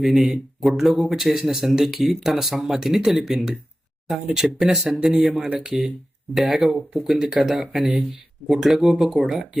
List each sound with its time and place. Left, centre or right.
0.0 s speech: centre
5.0 s speech: centre